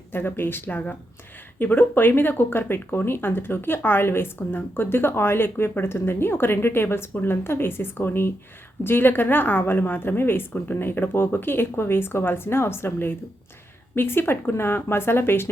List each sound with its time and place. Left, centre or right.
0.1 s speech: left